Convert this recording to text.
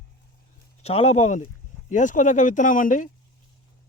చాలా బాగుంది. వేసుకోదగ్గ విత్తనం అండి.